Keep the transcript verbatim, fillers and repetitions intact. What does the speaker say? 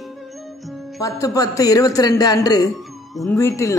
பத்து பத்து இருபத்தி ரெண்டு அன்று உன் வீட்டில்.